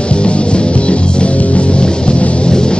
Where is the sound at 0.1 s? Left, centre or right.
Left.